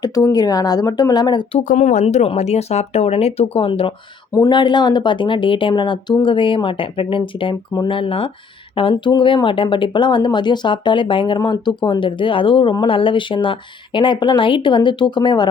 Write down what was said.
தூங்கிடுவேன். ஆனால் அது மட்டும் இல்லாமல் எனக்கு தூக்கமும் வந்துடும். மதியம் சாப்பிட்ட உடனே தூக்கம் வந்துடும். முன்னாடிலாம் வந்து பார்த்திங்கன்னா டே டைமில் நான் தூங்கவே மாட்டேன். ப்ரெக்னென்சி டைமுக்கு முன்னாடிலாம் நான் வந்து தூங்கவே மாட்டேன். பட் இப்போல்லாம் வந்து மதியம் சாப்பிட்டாலே பயங்கரமாக வந்து தூக்கம் வந்துடுது. அதுவும் ரொம்ப நல்ல விஷயந்தான். ஏன்னா இப்போல்லாம் நைட்டு வந்து தூக்கமே வர.